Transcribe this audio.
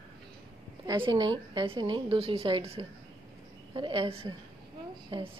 ऐसे नहीं, ऐसे नहीं, दूसरी साइड से। अरे ऐसे ऐसे।